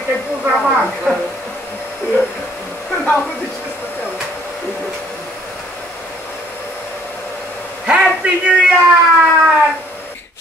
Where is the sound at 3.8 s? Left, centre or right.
Left.